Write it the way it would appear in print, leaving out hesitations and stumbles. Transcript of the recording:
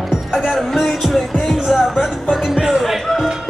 I got a million trillion things I'd rather fucking do.